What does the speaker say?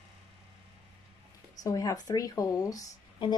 So we have 3 holes, and then